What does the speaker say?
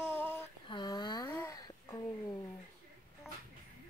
Ha? Oh.